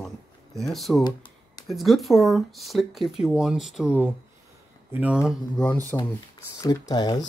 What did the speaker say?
Yeah, so it's good for slick if you want to, you know, run some slick tires.